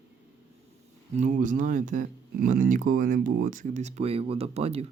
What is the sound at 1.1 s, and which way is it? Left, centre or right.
Speech, right.